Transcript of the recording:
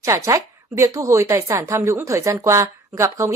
Chả trách, việc thu hồi tài sản tham nhũng thời gian qua gặp không.